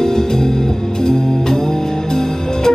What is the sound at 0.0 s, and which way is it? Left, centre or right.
Music, centre.